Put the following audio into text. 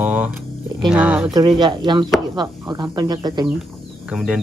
Kena otoridad yang masigi, Pak, magampang dia katanya. Kemudian.